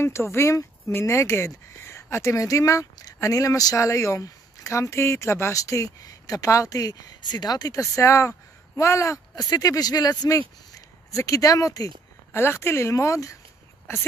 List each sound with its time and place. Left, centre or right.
0.0 s speech: left
11.1 s speech: left
12.3 s speech: left